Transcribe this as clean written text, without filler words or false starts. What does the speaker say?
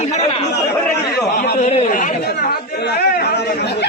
ধরে রেখেছি তো।